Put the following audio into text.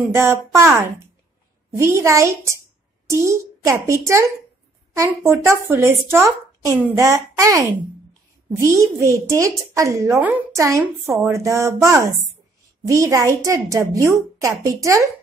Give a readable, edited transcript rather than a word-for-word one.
The park. We write T capital and put a full stop in the end. We waited a long time for the bus. We write a W capital.